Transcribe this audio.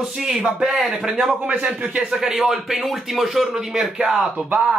Sì, va bene, prendiamo come esempio Chiesa che arrivò il penultimo giorno di mercato, vai.